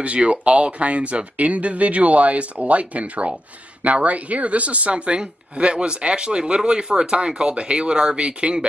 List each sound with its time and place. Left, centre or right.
0.0 s a woman's voice: right